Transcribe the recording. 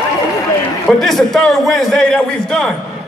But this is the third Wednesday that we've done.